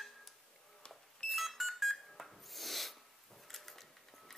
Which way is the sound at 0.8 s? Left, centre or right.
Left.